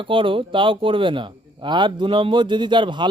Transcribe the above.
করো তাও করবে না। আর 2 নম্বর, যদি তার ভালো।